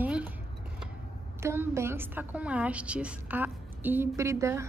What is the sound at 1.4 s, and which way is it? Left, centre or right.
A woman's voice, centre.